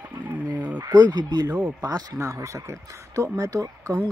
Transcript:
कोई भी बिल हो वो पास ना हो सके। तो मैं तो कहूँगा।